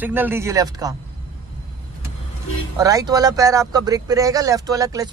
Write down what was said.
Signal दीजिए left का, और राइट वाला पैर आपका ब्रेक पे रहेगा, लेफ्ट वाला क्लच।